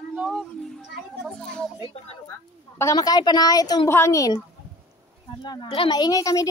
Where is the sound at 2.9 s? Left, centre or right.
Left.